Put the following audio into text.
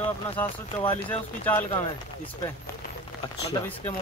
अपना 744 है, उसकी चाल कम है इस पे। अच्छा। मतलब इसके।